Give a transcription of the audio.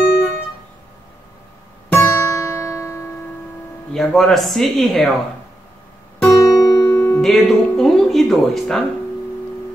E agora Si e Ré, ó. Dedo 1 e 2, tá?